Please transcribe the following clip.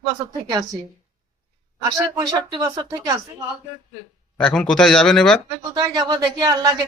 বছর থেকে আছি, 80-65 বছর থেকে আছি। এখন কোথায় যাবেন এবার? আমি কোথায় যাবো দেখি আল্লাহ।